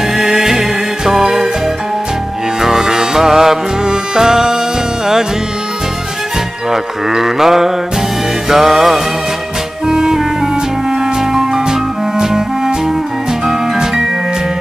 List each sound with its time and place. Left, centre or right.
0.0 s music: centre
2.6 s music: centre
6.7 s mantra: centre
9.8 s music: centre